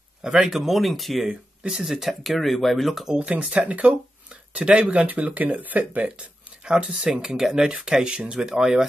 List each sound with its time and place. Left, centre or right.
0.2 s speech: centre
0.5 s speech: centre
1.3 s speech: centre
3.2 s speech: right